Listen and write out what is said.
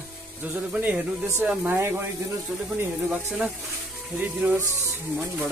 जसले पनि हेर्नुहुँदैछ माया गरिदिनुहोस्, जसले पनि हेर्नु भएको छैन हेरिदिनुहोस् मनबाट।